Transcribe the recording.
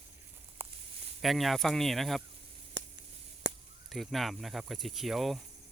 แปลงหญ้าฝั่งนี้นะครับ ถือกน้ำนะครับก็สีเขียว